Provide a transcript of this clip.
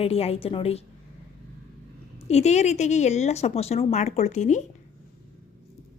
Ready ಆಯಿತು ನೋಡಿ. ಇದೇ ರೀತಿಯಾಗಿ ಎಲ್ಲ ಸಮೋಸನೂ ಮಾಡ್ಕೊಳ್ತೀನಿ.